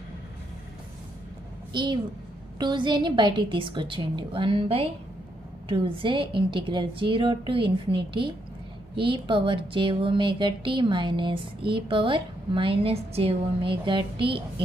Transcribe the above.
ఈ టూ జేని బయటికి తీసుకొచ్చేయండి. 1 by 2 j integral 0 to infinity e power j omega t minus e power minus j omega t.